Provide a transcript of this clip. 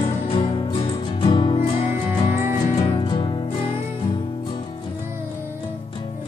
(no speech)